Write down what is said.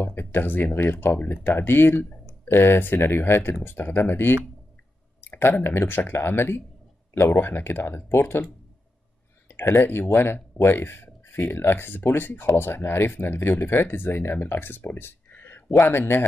التخزين غير قابل للتعديل، سيناريوهات المستخدمة ليه. تعالى نعمله بشكل عملي. لو رحنا كده على ال portal هلاقي وأنا واقف في ال access policy، خلاص إحنا عرفنا الفيديو اللي فات إزاي نعمل access policy وعملناها.